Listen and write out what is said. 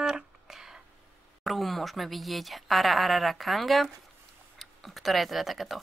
Prvú môžeme vidieť Ara Arara Kanga, ktorá je teda takáto.